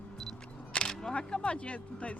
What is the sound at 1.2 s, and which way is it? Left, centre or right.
Speech, left.